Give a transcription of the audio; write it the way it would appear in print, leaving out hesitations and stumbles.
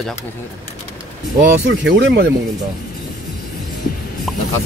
와, 술 개오랜만에 먹는다. 나 가서.